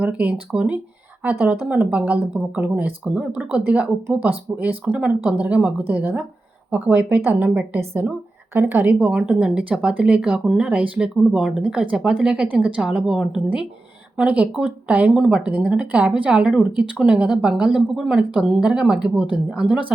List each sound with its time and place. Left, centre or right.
0.0 s speech: right
9.0 s a woman's voice: centre